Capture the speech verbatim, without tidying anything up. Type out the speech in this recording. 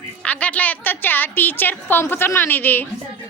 అగ్గట్లా ఎత్తొచ్చా? Teacher పంపుతున్నాను ఇది.